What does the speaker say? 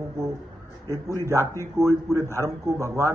को, एक पूरी जाति को, एक पूरे धर्म को भगवान।